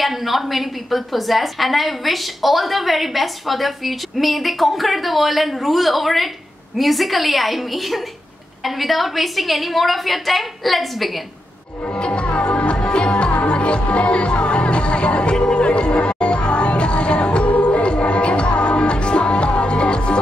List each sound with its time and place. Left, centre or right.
0.0 s a woman's voice: centre
11.9 s music: left
17.5 s music: left